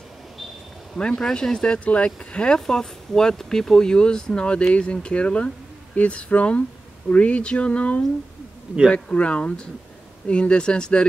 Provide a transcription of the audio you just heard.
My impression is that like half of what people use nowadays in Kerala is from regional background, in the sense that